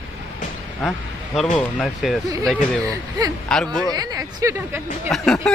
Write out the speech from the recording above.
হ্যাঁ, ধরবো না শেষ রেখে দেবো আর 100 টাকা নিয়ে।